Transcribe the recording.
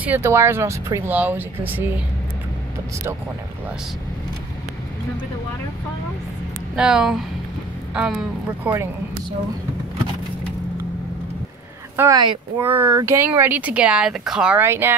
See that the wires are also pretty low, as you can see, but still cool nevertheless. Remember the waterfalls? No, I'm recording, so. Alright, we're getting ready to get out of the car right now.